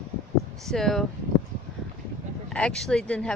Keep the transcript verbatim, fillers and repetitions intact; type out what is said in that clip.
So I actually didn't have.